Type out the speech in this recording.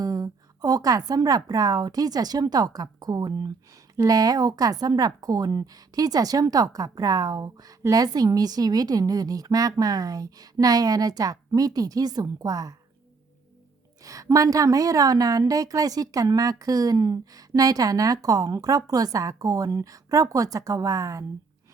โอกาสสำหรับเราที่จะเชื่อมต่อกับคุณ และโอกาสสำหรับคุณที่จะเชื่อมต่อกับเรา และสิ่งมีชีวิตอื่นๆอีกมากมาย ในอาณาจักรมิติที่สูงกว่า มันทำให้เรานั้นได้ใกล้ชิดกันมากขึ้น ในฐานะของครอบครัวสากล ครอบครัวจักรวาล